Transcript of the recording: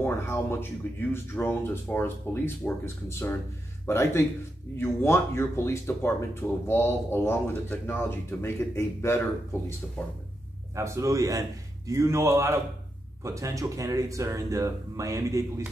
On how much you could use drones as far as police work is concerned. But I think you want your police department to evolve along with the technology to make it a better police department. Absolutely. And do you know a lot of potential candidates that are in the Miami-Dade Police